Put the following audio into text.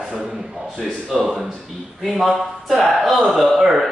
分母哦，所以是1/2，可以吗？再来2的2。